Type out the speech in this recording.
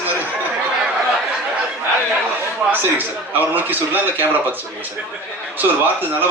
சரிங்க சார், அவர் நோக்கி சொல்லுங்க, அந்த கேமரா பார்த்து சொல்லுங்க சார். ஸோ ஒரு வார்த்தை நல்ல.